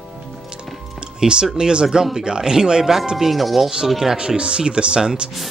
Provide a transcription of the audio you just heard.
He certainly is a grumpy guy. Anyway, back to being a wolf so we can actually see the scent.